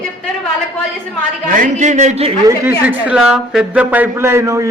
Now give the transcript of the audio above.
చెప్తారు, వాళ్ళకి కాల్ చేసి మాది కాదు ఇది అని చెప్పి 1986లో పెద్ద పైప్ లైన్.